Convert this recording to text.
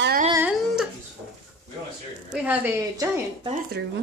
And we have a giant bathroom.